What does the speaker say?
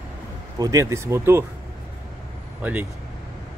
Por dentro desse motor, olha aí.